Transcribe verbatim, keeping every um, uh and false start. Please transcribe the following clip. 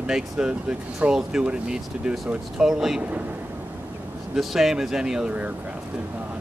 Makes the, the controls do what it needs to do, so it's totally the same as any other aircraft in, uh,